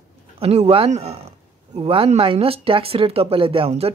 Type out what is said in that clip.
अनि 1 minus tax rate तपाईँलाई दिया हुन्छ।